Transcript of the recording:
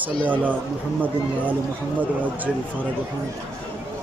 صل علی محمد و آل محمد وعجل فرجهم۔